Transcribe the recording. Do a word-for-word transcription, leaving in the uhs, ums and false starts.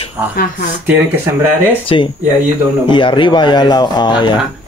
Ajá. Tienen que sembrar eso. Sí. Y ahí es donde Y arriba ya la... Ah, ya.